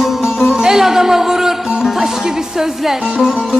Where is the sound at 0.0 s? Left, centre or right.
Centre.